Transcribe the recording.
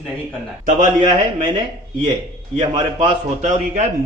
नहीं करना है। तवा लिया है मैंने, ये हमारे पास होता है और ये क्या है,